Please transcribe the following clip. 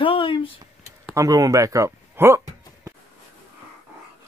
Times. I'm going back up. Hup.